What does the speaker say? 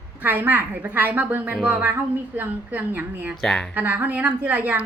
ถ่ายมากให้ไปถ่ายมาเบิ่งแม่นบ่ว่าเฮามีเครื่องหยังเนี่ย จ้า ขนาดเฮาแนะนำทีละอย่าง